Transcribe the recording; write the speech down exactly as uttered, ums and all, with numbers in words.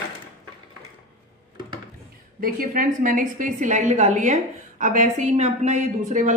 देखिए फ्रेंड्स, मैंने इस पे सिलाई लगा ली है। अब ऐसे ही मैं अपना ये दूसरे वाला।